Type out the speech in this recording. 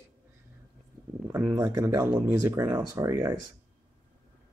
I'm not going to download music right now. Sorry, guys.